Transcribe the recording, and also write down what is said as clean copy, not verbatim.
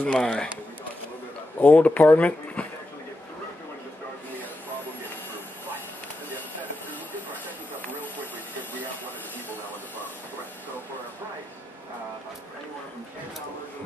My old apartment.